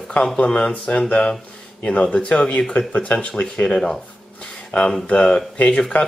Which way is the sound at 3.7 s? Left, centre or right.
Centre.